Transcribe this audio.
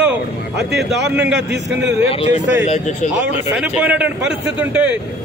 అతి దారుణంగా తీసుకుని రేప్ చేస్తే ఆవిడ చనిపోయినటువంటి పరిస్థితి ఉంటే.